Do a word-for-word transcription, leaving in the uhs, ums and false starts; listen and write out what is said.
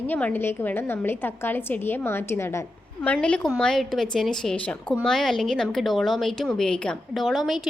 മണ്ണിലേക്ക് വേണം നമ്മൾ ഈ തക്കാളി ചെടിയെ മാറ്റി നടാൻ. മണ്ണിൽ കുമ്മായം ഇട്ട് വെച്ചതിന് ശേഷം, കുമ്മായം അല്ലെങ്കിൽ നമുക്ക് ഡോളോമൈറ്റും ഉപയോഗിക്കാം. ഡോളോമൈറ്റ്.